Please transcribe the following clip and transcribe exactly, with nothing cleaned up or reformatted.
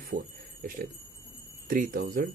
Four ಎಷ್ಟಾಯಿತು? Three thousand.